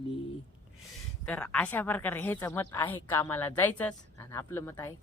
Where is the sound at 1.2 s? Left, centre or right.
Centre.